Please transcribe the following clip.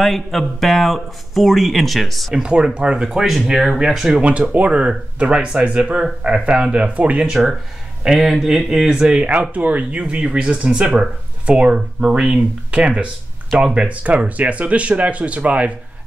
Right about 40 inches. Important part of the equation here, we actually want to order the right size zipper. I found a 40 incher, and it is a outdoor UV resistant zipper for marine canvas, dog beds, covers. Yeah, so this should actually survive